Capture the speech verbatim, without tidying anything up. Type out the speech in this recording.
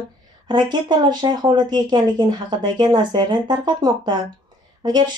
Raketalar shay holatga ekanligini haqidagi nazariyani tarqatmoqda. Agar.